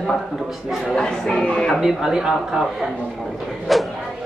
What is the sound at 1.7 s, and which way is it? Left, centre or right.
Speech, centre.